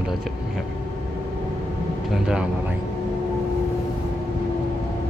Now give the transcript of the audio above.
Yep. Turn down that lane.